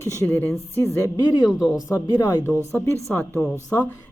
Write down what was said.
Kişilerin size bir yılda olsa, bir ayda olsa, bir saatte olsa.